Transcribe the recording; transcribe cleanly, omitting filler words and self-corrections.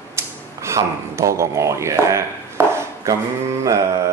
恨多過愛嘅。咁。